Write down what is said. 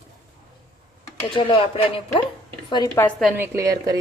તો ચલો, આપણે એની ઉપર ફરી પાસ્તાનું એક લેયર કરી.